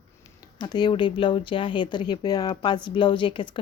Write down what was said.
आता एवढे ब्लाऊज जे आहे तर हे 5 ब्लाऊज एकाच.